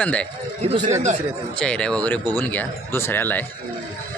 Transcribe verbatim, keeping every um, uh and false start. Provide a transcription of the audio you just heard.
आहे. दुसरे दुसरे. चेहऱ्या वगैरे बघून घ्या, दुसऱ्याला आहे.